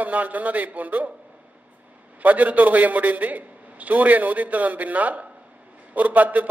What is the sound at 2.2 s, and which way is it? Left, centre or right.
A man's voice, right.